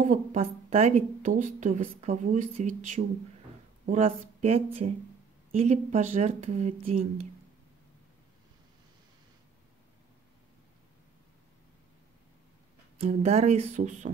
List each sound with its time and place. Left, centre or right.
0.0 s a woman's voice: centre
12.9 s a woman's voice: centre